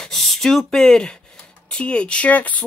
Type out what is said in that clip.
Stupid THX